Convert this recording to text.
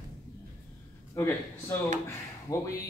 Okay, so what we